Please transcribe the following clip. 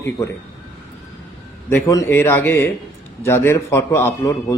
কি করে। দেখুন, এর আগে যাদের ফটো আপলোড ভুল।